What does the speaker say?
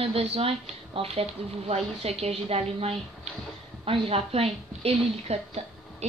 A besoin. En fait, vous voyez ce que j'ai dans les mains. Un grappin et l'hélicoptère.